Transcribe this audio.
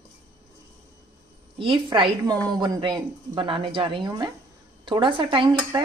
ये फ्राइड मोमो बनाने जा रही हूँ मैं। थोड़ा सा टाइम लगता है।